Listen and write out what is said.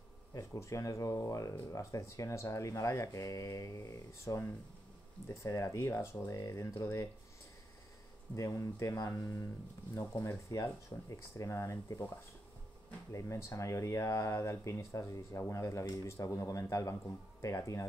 Excursiones o ascensiones al Himalaya que son de federativas o de dentro de un tema no comercial son extremadamente pocas. La inmensa mayoría de alpinistas, y si alguna vez lo habéis visto algún documental, van con pegatinas.